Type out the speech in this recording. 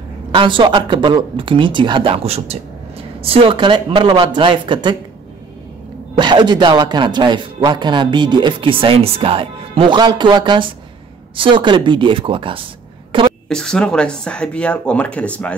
Aan soo arka bal documentiga hadda aan ku shubtay. Sidoo kale mar labaad drive ka tag. Waxaa ujeedaa waa kana drive, waa kana PDF kii sayniska ahay, muuqaalkii waa kaas, sidoo kale PDF ka waa kaas. Isku soo wanaagsan saaxiibayaal, waa mar kale Ismaaciil.